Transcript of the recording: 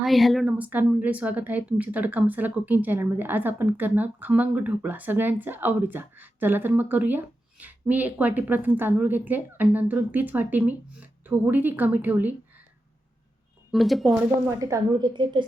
हाय, hello, नमस्कार मंडळी, स्वागत आहे तुमचे तडका मसाला कुकिंग चॅनलमध्ये. आज आपण करणार खमंग ढोकळा, सगळ्यांच्या आवडीचा. चला तर मग करूया. मी एक वाटी प्रथम तांदूळ घेतले आणि नंतर तीच वाटी मी थोडी रिकामी ठेवली, म्हणजे 1.75 वाटी तांदूळ घेतले तर.